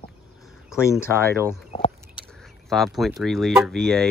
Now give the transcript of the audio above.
Clean title, 5.3 liter V8.